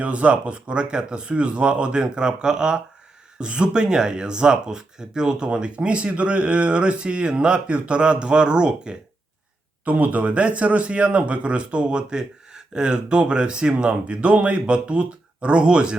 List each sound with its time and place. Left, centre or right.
0.0 s speech: right
9.8 s speech: right